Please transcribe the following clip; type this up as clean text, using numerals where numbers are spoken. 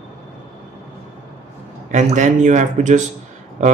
And then you have to just